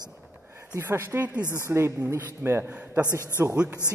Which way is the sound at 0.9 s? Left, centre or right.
Right.